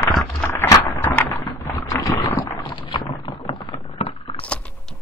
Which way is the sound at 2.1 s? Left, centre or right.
Left.